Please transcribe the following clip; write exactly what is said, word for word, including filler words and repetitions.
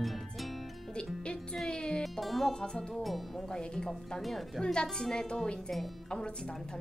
말이지. 근데 일주일 넘어가서도 뭔가 얘기가 없다면 혼자 지내도 이제 아무렇지도 않다는.